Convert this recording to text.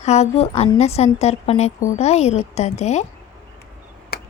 ಹಾಗೂ ಅನ್ನ ಸಂತರ್ಪಣೆ ಕೂಡ ಇರುತ್ತದೆ.